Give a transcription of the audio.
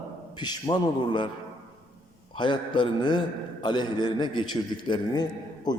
Pişman olurlar. Hayatlarını aleyhlerine geçirdiklerini o